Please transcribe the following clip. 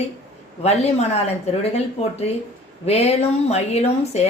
வள்ளி மணாளன் திருவடிகள் போற்றி. வேலும் மயிலும்.